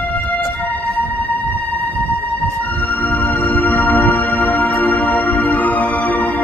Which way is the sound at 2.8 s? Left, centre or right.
Left.